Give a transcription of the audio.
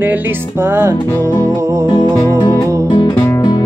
El hispano.